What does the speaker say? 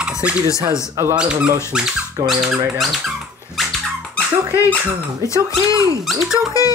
I think he just has a lot of emotions going on right now. It's okay, Churro. It's okay. It's okay.